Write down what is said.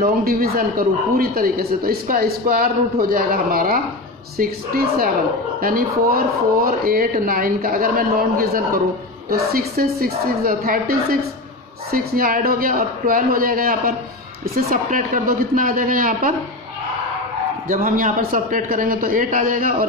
Long division करूँ पूरी तरीके से तो इसका स्क्वायर रूट हो जाएगा हमारा 67, यानी 4489 का अगर मैं लॉन्ग डिवीज़न करूँ तो 6 से 6 6 36, 6 यहाँ ऐड हो गया और 12 हो जाएगा यहाँ पर। इसे सब्ट्रैक्ट कर दो, कितना आ जाएगा यहाँ पर, जब हम यहाँ पर सब्ट्रैक्ट करेंगे तो 8 आ जाएगा और।